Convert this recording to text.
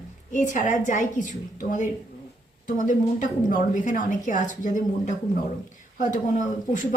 এছাড়া যাই কিছু, তোমাদের মনটা খুব নরম। এখানে অনেকে আছো যাদের মনটা খুব নরম, হয়তো কোনো পশু।